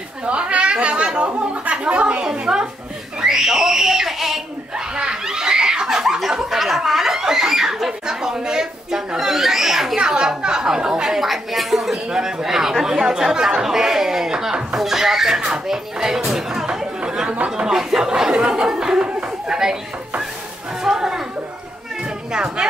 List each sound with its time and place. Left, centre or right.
0.3 s a sound: right
2.2 s a sound: centre
3.2 s screaming: centre
4.9 s belly laugh: centre
6.0 s snicker: centre
6.3 s speech: centre
12.1 s speech: centre
16.3 s chatter: centre
17.6 s speech: centre
22.3 s speech: centre